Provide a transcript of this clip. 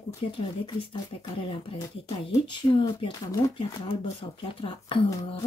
Cu pietrele de cristal pe care le-am pregătit aici, piatra mov, piatra albă sau piatra